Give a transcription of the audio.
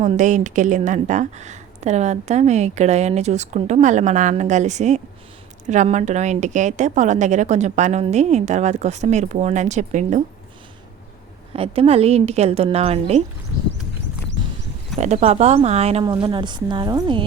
ముందే ఇంటికి వెళ్ళిందంట. తర్వాత మేము ఇక్కడ అవన్నీ చూసుకుంటూ మళ్ళీ మా నాన్న కలిసి రమ్మంటున్నాం ఇంటికి. అయితే పొలం దగ్గర కొంచెం పని ఉంది, నేను తర్వాతకి వస్తే మీరు పోండి అని చెప్పిండు. అయితే మళ్ళీ ఇంటికి వెళ్తున్నామండి. పెద్ద పాప మా ఆయన ముందు నడుస్తున్నారు.